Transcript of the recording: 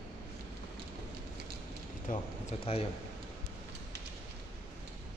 Dito tayo.